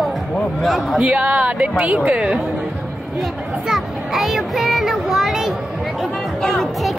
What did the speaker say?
Yeah, the eagle. Yeah. So you put it in the water, it would take.